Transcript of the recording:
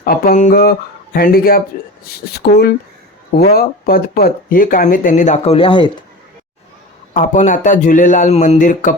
अपंग handicap school व पदपथ ही कामे त्यांनी दाखवली आहेत. आपण आता झुलेलाल मंदिर.